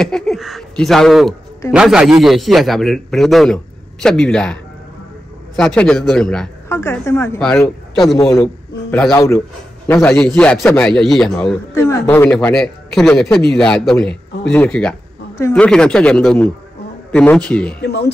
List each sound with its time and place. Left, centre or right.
0.0 s a man's voice: centre
5.6 s a man's voice: centre
17.8 s speech: left